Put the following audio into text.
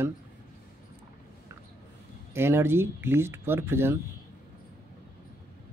Energy released per fission.